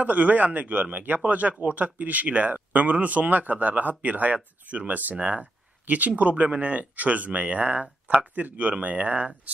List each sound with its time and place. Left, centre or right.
0.0 s speech: right